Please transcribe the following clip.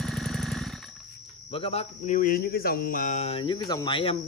Với các bác lưu ý những cái dòng máy em.